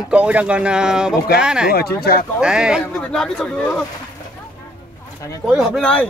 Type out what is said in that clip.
Cô đang còn bốc cá này. Đúng rồi, chính xác. Đấy. Việt Nam biết sao được. Có hợp bên này.